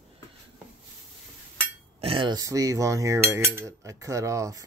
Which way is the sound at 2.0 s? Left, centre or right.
Right.